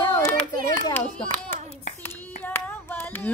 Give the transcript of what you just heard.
करे क्या उसका?